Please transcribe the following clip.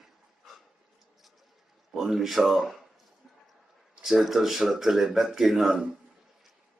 1976 সালে বেতকিন হন।